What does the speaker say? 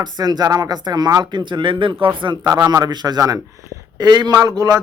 আসছেন, যারা আমার কাছ থেকে মাল কিনছেন, লেনদেন করছেন, তারা আমার বিষয় জানেন। এই মালগুলা।